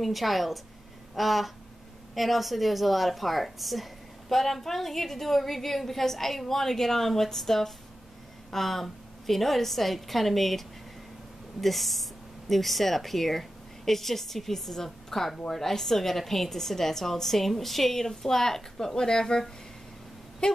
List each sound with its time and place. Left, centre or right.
0.0 s speech: centre
11.6 s speech: centre
20.4 s a sound: left